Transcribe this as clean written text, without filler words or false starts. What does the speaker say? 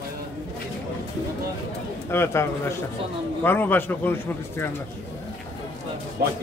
Evet arkadaşlar. Var mı başka konuşmak isteyenler? Bak.